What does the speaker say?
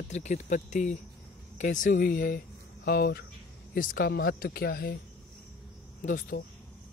की उत्पत्ति कैसे हुई है और इसका महत्व क्या है। दोस्तों।